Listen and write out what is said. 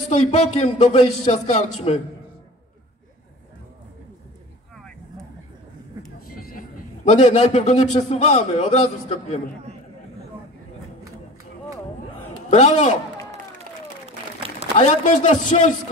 Stoi bokiem do wejścia z karczmy. No nie, najpierw go nie przesuwamy, od razu wskakujemy. Brawo! A jak można zsiąść z